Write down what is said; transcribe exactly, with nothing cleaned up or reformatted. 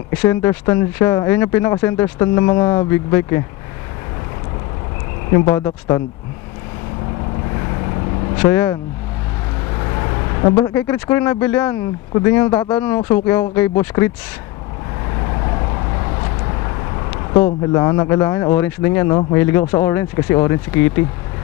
Center stand siya. Ayun yung pinaka center stand ng mga big bike eh. Yung paddock stand. So yan. Aba, kay Kritz ko rin nabili yan. Kung di nyo natatanong, no, suki ako kay Boss Kritz. Ito, kailangan na kailangan. Orange din yan, no. Mahilig ako sa orange kasi orange si Kitty.